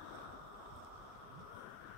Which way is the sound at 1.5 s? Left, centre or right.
Left.